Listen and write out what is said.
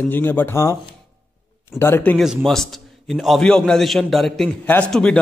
है, but हाँ, directing is must in every organization. Directing has to be done.